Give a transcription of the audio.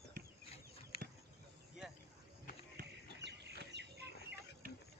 Yeah.